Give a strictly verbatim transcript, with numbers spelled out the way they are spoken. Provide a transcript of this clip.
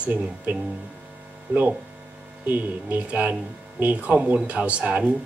ซึ่งเป็น โลก ที่มีการมีข้อมูลข่าวสาร